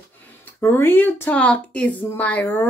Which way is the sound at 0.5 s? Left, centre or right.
Left.